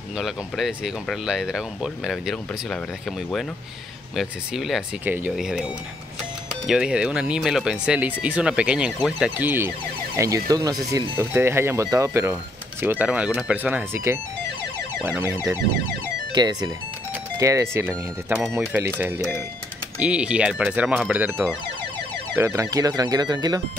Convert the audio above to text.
No la compré, decidí comprar la de Dragon Ball. Me la vendieron a un precio, la verdad es que muy bueno, muy accesible, así que yo dije de una. Yo dije de una, ni me lo pensé. Le hice una pequeña encuesta aquí en YouTube. No sé si ustedes hayan votado, pero sí votaron algunas personas, así que, bueno, mi gente, ¿qué decirles? ¿Qué decirles, mi gente? Estamos muy felices el día de hoy. Y al parecer vamos a perder todo. Pero tranquilos, tranquilos, tranquilos.